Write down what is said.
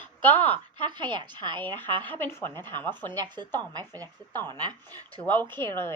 ก็ถ้าใครอยากใช้นะคะ ถ้าเป็นฝนเนี่ยถามว่าฝนอยากซื้อต่อไหมฝนอยากซื้อต่อนะ ถือว่าโอเคเลย